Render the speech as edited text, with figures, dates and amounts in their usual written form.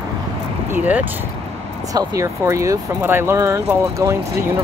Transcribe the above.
Eat it. It's healthier for you from what I learned while going to the